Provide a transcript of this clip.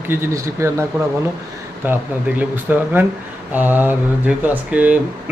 কী জিনিস রিপেয়ার না করা ভালো তা আপনারা দেখলে বুঝতে পারবেন। আর যেহেতু আজকে